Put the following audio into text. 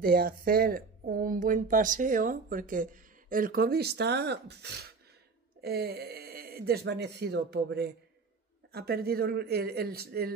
De hacer un buen paseo, porque el COVID está desvanecido, pobre. Ha perdido el